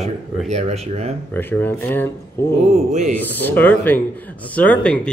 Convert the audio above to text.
Yeah, Reshiram. Reshiram and ooh, wait, surfing.